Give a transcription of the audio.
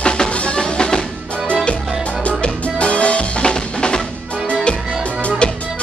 (no speech)